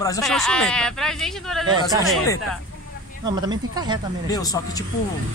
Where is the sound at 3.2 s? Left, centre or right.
Centre.